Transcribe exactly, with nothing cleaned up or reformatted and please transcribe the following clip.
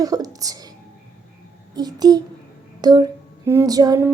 হচ্ছে। ইতি তোর জন্ম।